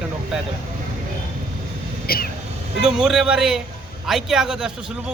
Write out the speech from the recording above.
ಹೋಗ್ತಾ ಇದ್ದೇವೆ. ಇದು ಮೂರನೇ ಬಾರಿ ಆಯ್ಕೆ ಆಗೋದಷ್ಟು ಸುಲಭ.